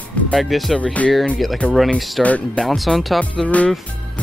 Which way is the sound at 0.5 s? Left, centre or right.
Centre.